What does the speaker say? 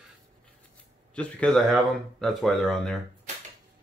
Just because I have them, that's why they're on there.